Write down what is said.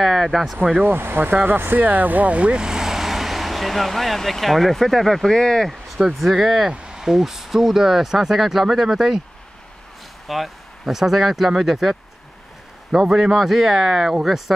dans ce coin-là. On a traversé à Warwick. Chez Normand, il y en a 40. On l'a fait à peu près, je te dirais, au saut de 150 km le matin. Ouais. 150 km de fait. Là, on va les manger au restaurant.